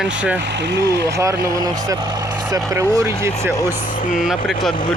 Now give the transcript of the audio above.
Менше, ну, гарно воно все приорюється. Ось, наприклад,